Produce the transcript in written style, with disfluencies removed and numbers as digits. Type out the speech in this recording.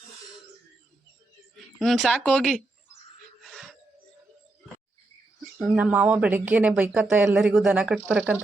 ಸಾಕು ಹೋಗಿ. ನಮ್ಮ ಮಾವ ಬೆಳಗ್ಗೆನೆ ಬೈಕತ್ತ ಎಲ್ಲರಿಗೂ ದನ ಕಟ್ಬರಕಂತ.